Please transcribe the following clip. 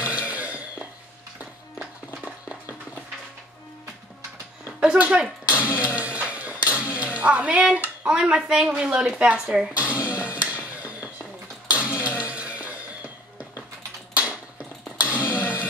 Oh, someone's coming. Aw, man. Only my thing reloaded faster.